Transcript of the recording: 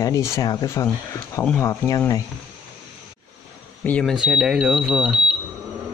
Đi xào cái phần hỗn hợp nhân này. Bây giờ mình sẽ để lửa vừa.